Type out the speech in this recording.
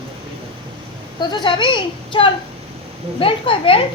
তো যাবি? চল। বেল্ট কই, বেল্ট?